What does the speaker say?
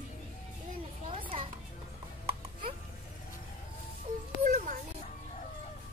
ఇవన్నీ ఫ్లవర్సా? పువ్వులు మామే.